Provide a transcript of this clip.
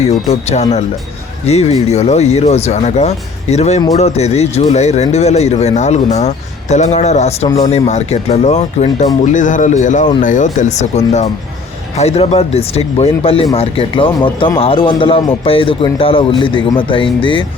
YouTube channel. ఈ వీడియోలో ఈరోజు అనగా 23వ తేదీ జూలై 2024న తెలంగాణ రాష్ట్రంలోని మార్కెట్లలో క్వింటం ఉల్లి ధరలు ఎలా ఉన్నాయో తెలుసుకుందాం. హైదరాబాద్ డిస్టిక్ బోయిన్పల్లి మార్కెట్లో మొత్తం 635 క్వింటాల ఉల్లి దిగుమతయింది.